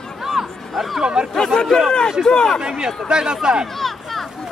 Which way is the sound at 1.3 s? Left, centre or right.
Centre.